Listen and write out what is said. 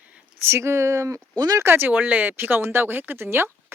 지금 오늘까지 원래 비가 온다고 했거든요.